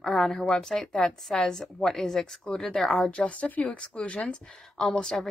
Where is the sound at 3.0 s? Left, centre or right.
Left.